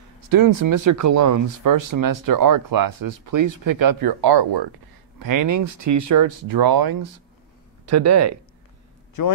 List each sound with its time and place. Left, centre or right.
0.3 s speech: right
5.2 s speech: right
7.8 s speech: right
9.2 s a man's voice: left